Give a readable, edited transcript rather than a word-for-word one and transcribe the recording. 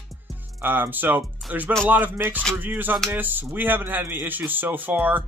So there's been a lot of mixed reviews on this. We haven't had any issues so far.